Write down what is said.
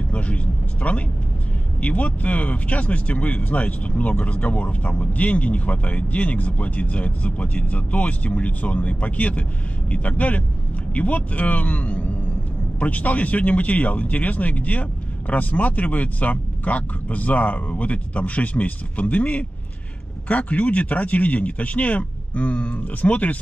На жизнь страны. И вот, в частности, вы знаете, тут много разговоров, там вот деньги, не хватает денег, заплатить за это, заплатить за то, стимуляционные пакеты и так далее. И вот прочитал я сегодня материал интересный, где рассматривается, как за вот эти там 6 месяцев пандемии, как люди тратили деньги. Точнее, смотрится.